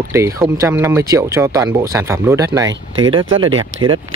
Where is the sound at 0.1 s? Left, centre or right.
Centre.